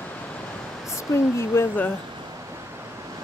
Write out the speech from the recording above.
Springy weather.